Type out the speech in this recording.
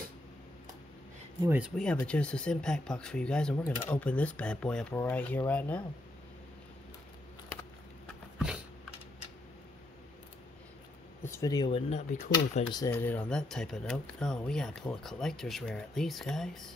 Anyways, we have a Genesis Impact box for you guys, and we're going to open this bad boy up right here, right now. This video would not be cool if I just ended it on that type of note. No, we gotta pull a collector's rare at least, guys.